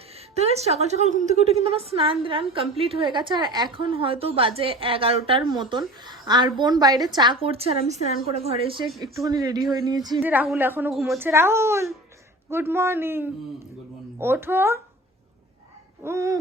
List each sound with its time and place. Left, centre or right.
0.3 s a woman's voice: centre
16.0 s a woman's voice: centre